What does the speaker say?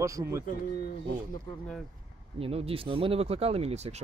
Вашу мету. Викликали, напевне, Ні, ну дійсно, ми не викликали міліцію, якщо.